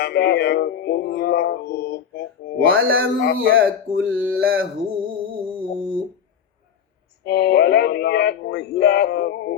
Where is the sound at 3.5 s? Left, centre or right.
Right.